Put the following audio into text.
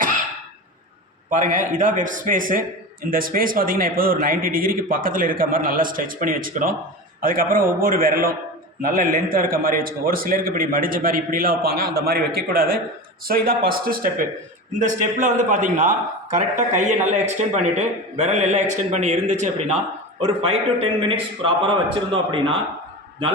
பாருங்கள், இதான் web space. இந்த ஸ்பேஸ் பார்த்தீங்கன்னா எப்போதும் ஒரு 90 டிகிரிக்கு பக்கத்தில் இருக்க மாதிரி நல்லா ஸ்ட்ரெச் பண்ணி வச்சுக்கணும். அதுக்கப்புறம் ஒவ்வொரு விரலும் நல்ல லென்த்தாக இருக்க மாதிரி வச்சுக்கணும். ஒரு சிலருக்கு இப்படி மடிஞ்ச மாதிரி இப்படிலாம் வைப்பாங்க, அந்த மாதிரி வைக்கக்கூடாது. ஸோ இதான் ஃபஸ்ட்டு ஸ்டெப்பு. இந்த ஸ்டெப்பில் வந்து பார்த்தீங்கன்னா கரெக்டாக கையை நல்லா எக்ஸ்டெண்ட் பண்ணிவிட்டு விரல் எல்லாம் எக்ஸ்டெண்ட் பண்ணி இருந்துச்சு அப்படின்னா ஒரு 5 to 10 minutes ப்ராப்பராக வச்சுருந்தோம் அப்படின்னா.